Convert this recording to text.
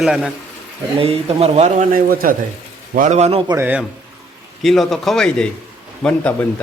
એટલે એ તમારે વારવાના ઓછા થાય, વાળવા ન પડે એમ. કિલો તો ખવાઈ જાય બનતા બનતા.